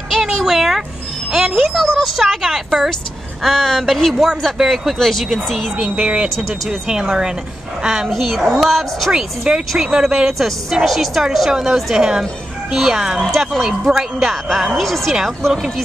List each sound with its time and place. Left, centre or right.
0.1 s a sound: centre
1.9 s a woman's voice: centre
3.4 s speech: centre
5.8 s a woman's voice: centre
6.2 s speech: centre
7.8 s a woman's voice: centre
8.1 s speech: centre
9.1 s a woman's voice: centre
10.7 s a woman's voice: centre